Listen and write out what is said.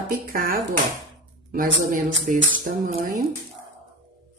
Picado, ó, mais ou menos desse tamanho.